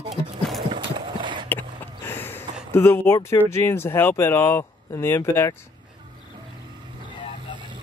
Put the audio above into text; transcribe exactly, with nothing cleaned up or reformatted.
Did the Warped Tour jeans help at all in the impact?